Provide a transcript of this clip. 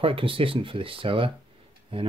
Quite consistent for this seller, and